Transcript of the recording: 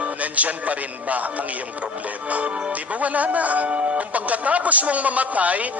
Nandyan pa rin ba ang iyong problema? Di ba wala na? Kung pagkatapos mong mamatay,